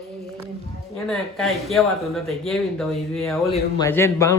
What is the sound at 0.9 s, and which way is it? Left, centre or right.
A man's voice, centre.